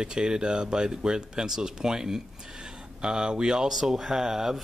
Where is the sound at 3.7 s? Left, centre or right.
Centre.